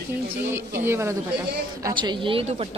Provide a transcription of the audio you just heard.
जी ये वाला दुपट्टा, अच्छा ये दुपट्टा।